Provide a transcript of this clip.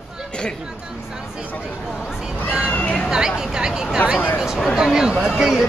解結解結解結。當然唔係機。